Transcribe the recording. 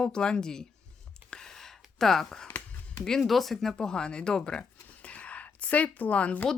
План дій. Так, він досить непоганий. Добре. Цей план буде.